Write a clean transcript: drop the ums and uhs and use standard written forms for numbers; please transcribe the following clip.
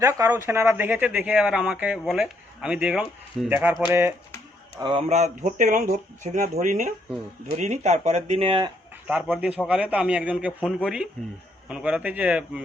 যা কারো সেনারা দেখেছে, দেখে আবার আমাকে বলে, আমি দেখলাম। দেখার পরে আমরা ধরতে গেলাম, সেদিন আর ধরিনি। তারপরের দিন সকালে তো আমি একজনকে ফোন করি। ফোন করাতে যে।